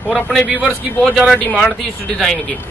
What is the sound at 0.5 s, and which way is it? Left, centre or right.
Speech, centre.